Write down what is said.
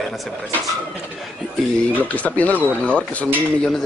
Medianas Empresas. Y lo que está pidiendo el gobernador, que son 1,000 millones de